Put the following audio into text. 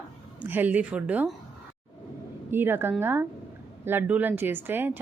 Healthy food. ఈ రకంగా లడ్డూలను చేస్తే.